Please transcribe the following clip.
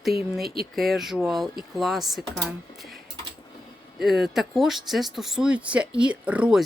І casual, і класика. Також це стосується і розмірів.